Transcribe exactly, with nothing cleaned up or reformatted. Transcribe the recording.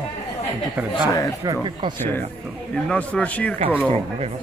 Con tutte le barche, Certo, cioè, che cos'era? Certo. Il nostro circolo Castro, vero?